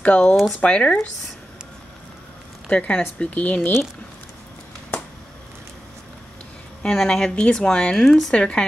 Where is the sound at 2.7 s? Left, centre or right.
Centre.